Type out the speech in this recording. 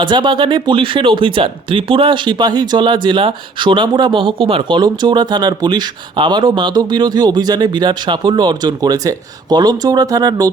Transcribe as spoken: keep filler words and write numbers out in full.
গাঁজা বাগানে পুলিশের অভিযান। ত্রিপুরা সিপাহীজলা জেলা সোনামুড়া মহকুমার কলমচৌড়া থানার পুলিশ আবারও মাদক বিরোধী অভিযানে বিরাট সাফল্য অর্জন করেছে। কলমচৌড়া থানার।